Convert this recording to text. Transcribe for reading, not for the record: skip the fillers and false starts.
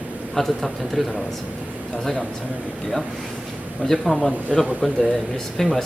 하드탑 텐트를 달아봤습니다. 자세하게 한번 설명드릴게요. 이 제품 한번 열어볼 건데 미리 스펙.